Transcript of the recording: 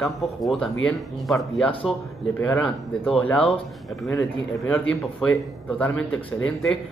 Campo jugó también un partidazo, le pegaron de todos lados. El primer tiempo fue totalmente excelente.